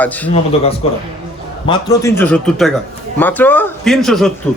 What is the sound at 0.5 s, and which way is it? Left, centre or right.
A man's voice, centre.